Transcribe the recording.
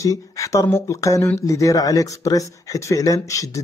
احترموا القانون اللي دايرة علي اكسبريس، حيت فعلا شدد.